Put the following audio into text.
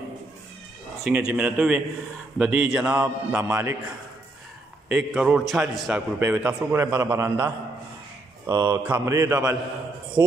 څنګه چې مې راته وویل، د دې جناب دا مالک 1 کروڑ 40 لاکھ روپے وي. تاسو ګورئ، بره برانده، کمرې ډبل.